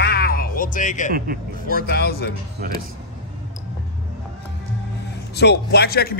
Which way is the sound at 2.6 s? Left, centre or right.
Right.